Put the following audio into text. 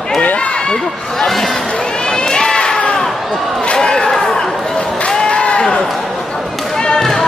Oh ya? Itu. Habis.